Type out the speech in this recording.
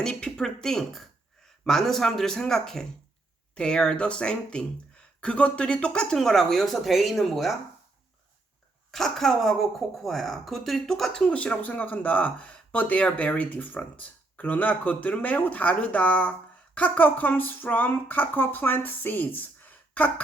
Many people think. 많은 사람들이 생각해. They are the same thing. 그것들이 똑같은 거라고. 여기서 they는 뭐야? 카카오하고 코코아야. 그것들이 똑같은 것이라고 생각한다. But they are very different. 그러나 그것들은 매우 다르다. Cacao comes from cacao plant seeds.